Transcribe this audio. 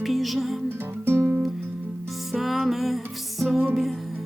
Piżem same w sobie.